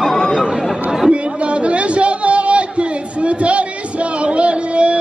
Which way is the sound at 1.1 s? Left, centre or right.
Right.